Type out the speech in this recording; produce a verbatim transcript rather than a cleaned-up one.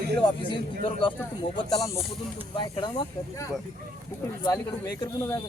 इकडे वापिस येऊन तिथं असतो तू मोफत त्याला मोफतून तू बाय खेळा मग अलीकडे मेकर पुन्हा जायचं.